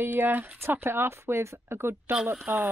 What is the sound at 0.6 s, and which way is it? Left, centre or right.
Speech, right.